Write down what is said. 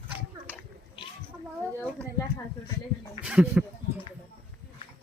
ওখানে লেখা আছে, ওটা লেখা।